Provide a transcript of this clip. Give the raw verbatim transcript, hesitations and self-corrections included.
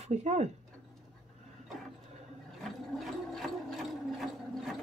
Off we go.